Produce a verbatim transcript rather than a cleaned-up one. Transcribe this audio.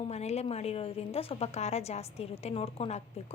ಮನೆಯಲ್ಲೇ ಮಾಡಿರೋದ್ರಿಂದ ಸ್ವಲ್ಪ ಖಾರ ಜಾಸ್ತಿ ಇರುತ್ತೆ, ನೋಡ್ಕೊಂಡು ಹಾಕಬೇಕು.